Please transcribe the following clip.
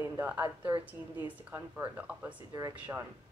Calendar, add 13 days to convert the opposite direction.